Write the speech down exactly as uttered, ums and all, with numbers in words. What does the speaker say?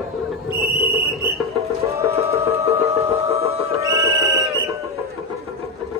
(no speech)